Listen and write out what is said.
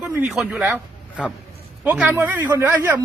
ก็ไม่มีคนอยู่แล้ว ครับ วงการมวยไม่มีคนอยู่แล้วไอ้เหี้ย